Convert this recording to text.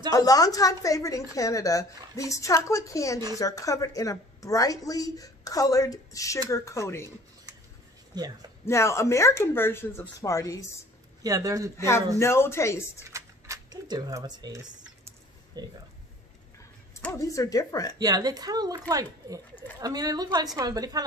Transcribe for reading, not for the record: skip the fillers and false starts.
A longtime favorite in Canada, these chocolate candies are covered in a brightly colored sugar coating. Yeah. Now, American versions of Smarties have no taste. They do have a taste. There you go. Oh, these are different. Yeah, they kind of look like, I mean, they look like Smarties, but they kind